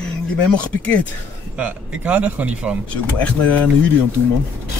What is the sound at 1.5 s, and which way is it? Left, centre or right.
A man's voice, centre.